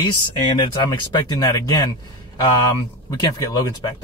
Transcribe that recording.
And I'm expecting that again. We can't forget Logan's back there.